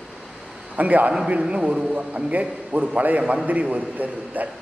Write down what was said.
அங்கே அன்பில்னு அங்கே ஒரு பழைய மந்திரி ஒருத்தர் இருந்தார்.